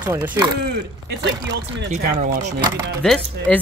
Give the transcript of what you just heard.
One, just shoot. Dude, it's like the ultimate attack. He counter launched me. This is.